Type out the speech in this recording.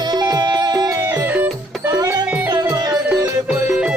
ஆனந்த வாழ்விலே.